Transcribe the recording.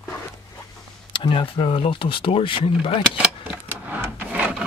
And you have a lot of storage in the back.